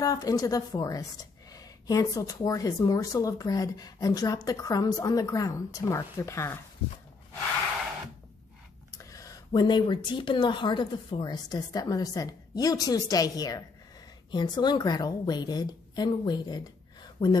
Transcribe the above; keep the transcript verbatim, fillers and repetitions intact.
Off into the forest. Hansel tore his morsel of bread and dropped the crumbs on the ground to mark their path. When they were deep in the heart of the forest, the stepmother said, "You two stay here." Hansel and Gretel waited and waited. When the